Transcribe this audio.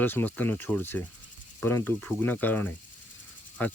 સરસ મસ્તનો છોડ છે, પરંતુ ફૂગના કારણે આ.